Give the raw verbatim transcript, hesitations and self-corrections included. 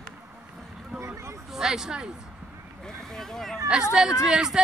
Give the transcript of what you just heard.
Hé, schijt. Herstel het weer, herstel.